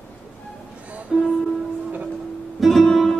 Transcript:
(no speech)